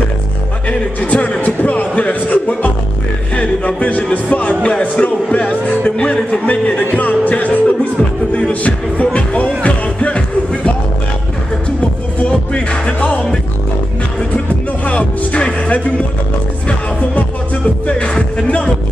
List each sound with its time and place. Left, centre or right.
0.7 s speech: left
3.3 s music: left
4.6 s a sound: centre
5.0 s music: left
6.5 s a sound: left
6.8 s music: left
12.3 s music: centre
13.0 s music: left
14.9 s music: left
17.8 s music: left